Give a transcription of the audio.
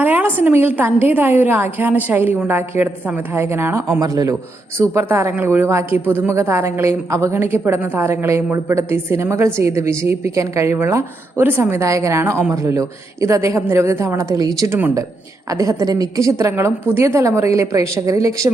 മലയാള സിനിമയിൽ തന്റേതായ ഒരു ആഖ്യാന ശൈലി ഉണ്ടാക്കിയെടുത്ത സംവിധായകനാണ് ഒമർ ലുലു. സൂപ്പർ താരങ്ങളെ ഒഴിവാക്കി പുതുമുഖ താരങ്ങളെയും അവഗണിക്കപ്പെടുന്ന താരങ്ങളെയും ഉൾപ്പെടുത്തി സിനിമകൾ ചെയ്ത് വിജയിപ്പിക്കാൻ കഴിവുള്ള ഒരു സംവിധായകനാണ് ഒമർ ലുലു. ഇത് അദ്ദേഹം നിരവധി തവണ തെളിയിച്ചിട്ടുമുണ്ട്. അദ്ദേഹത്തിന്റെ മിക്ക ചിത്രങ്ങളും പുതിയ തലമുറയിലെ പ്രേക്ഷകരെ ലക്ഷ്യം.